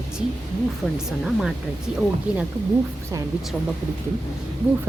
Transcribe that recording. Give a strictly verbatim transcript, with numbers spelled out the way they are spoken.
பூஃப்னு சொன்னால் மாட்டிறைச்சி. ஓகே, எனக்கு பூஃப் சாண்ட்விச் ரொம்ப பிடிக்கும். பூஃப்.